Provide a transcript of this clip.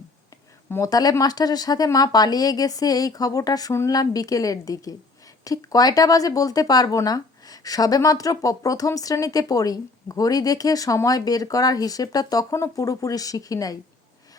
মোতালেব মাস্টারের সাথে মা পালিয়ে গেছে এই খবরটা শুনলাম বিকেলের দিকে। ঠিক কয়টা বাজে বলতে পারবো না। সবেমাত্র প্রথম শ্রেণীতে পড়ি। ঘড়ি দেখে সময় বের করার হিসেবটা তখনও পুরোপুরি শিখি নাই।